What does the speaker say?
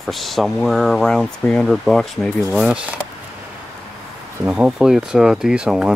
For somewhere around 300 bucks, maybe less. So hopefully it's a decent one.